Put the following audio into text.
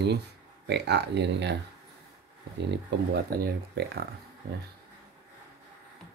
Ini PA jadi ya. Jadi ini pembuatannya PA ya.